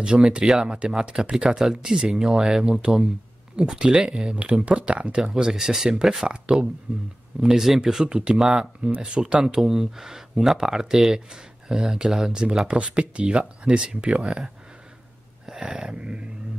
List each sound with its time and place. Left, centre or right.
0.3 s speech: centre
5.2 s speech: centre
8.0 s speech: centre
8.8 s speech: right
9.4 s speech: centre
15.4 s a sound: centre